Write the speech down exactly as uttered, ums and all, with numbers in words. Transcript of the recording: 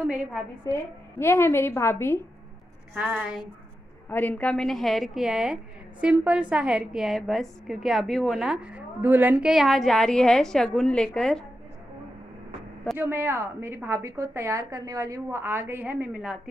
मेरी भाभी से। ये है मेरी भाभी। हाय। और इनका मैंने हेयर किया है, सिंपल सा हेयर किया है बस, क्योंकि अभी वो ना दुल्हन के यहाँ जा रही है शगुन लेकर। तो जो मैं मेरी भाभी को तैयार करने वाली हूँ वो आ गई है, मैं मिलाती।